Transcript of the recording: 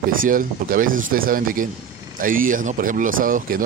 Especial, porque a veces ustedes saben de que hay días, ¿no? Por ejemplo, los sábados que no.